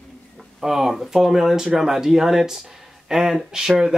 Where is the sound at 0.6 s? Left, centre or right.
Centre.